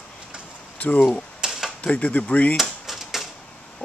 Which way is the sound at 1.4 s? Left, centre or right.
Centre.